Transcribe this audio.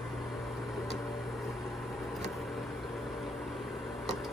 (no speech)